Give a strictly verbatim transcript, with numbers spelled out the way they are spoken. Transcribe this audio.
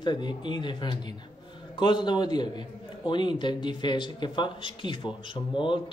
Di Inter Fiorentina. Cosa devo dirvi? Un Inter in difesa che fa schifo, sono molto.